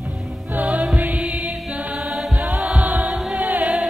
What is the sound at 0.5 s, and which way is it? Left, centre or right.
Music, right.